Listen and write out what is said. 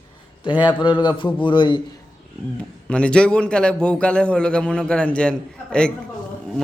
তো হ্যাঁ, পরে হলো ফুপুর ওই মানে জৈবনকালে বউকালে হলো মনে করেন যে এক।